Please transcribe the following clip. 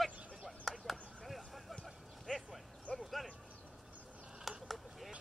Eso es, vamos, dale. Corto, corto.